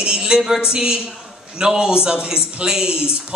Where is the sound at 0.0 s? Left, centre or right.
Right.